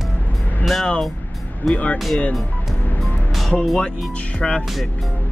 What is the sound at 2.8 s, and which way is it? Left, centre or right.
Vehicle, left.